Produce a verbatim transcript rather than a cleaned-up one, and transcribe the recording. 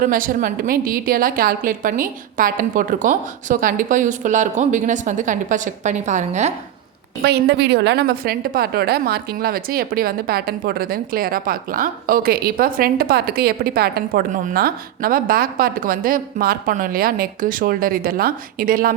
மெஷர்மெண்ட்டுமே டீட்டெயிலாக கால்குலேட் பண்ணி பேட்டர்ன் போட்டிருக்கோம். ஸோ கண்டிப்பாக யூஸ்ஃபுல்லாக இருக்கும். பிகினர்ஸ் வந்து கண்டிப்பாக செக் பண்ணி பாருங்கள். இப்போ இந்த வீடியோவில் நம்ம ஃப்ரண்ட் பார்ட்டோட மார்க்கிங்லாம் வச்சு எப்படி வந்து பேட்டர்ன் போடுறதுன்னு கிளியராக பார்க்கலாம். ஓகே, இப்போ ஃப்ரண்ட் பார்ட்டுக்கு எப்படி பேட்டர்ன் போடணும்னா, நம்ம பேக் பார்ட்டுக்கு வந்து மார்க் பண்ணோம் இல்லையா, நெக்கு, ஷோல்டர் இதெல்லாம் இது எல்லாமே.